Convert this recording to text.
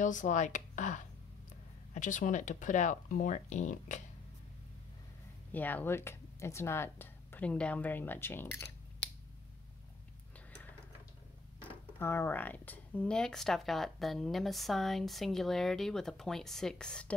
Feels like, I just want it to put out more ink. Yeah, look, it's not putting down very much ink. All right, next I've got the Nemosine Singularity with a 0.6